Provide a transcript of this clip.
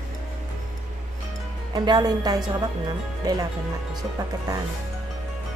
Em đeo lên tay cho các bác ngắm. Đây là phần mặt của chiếc Takata này.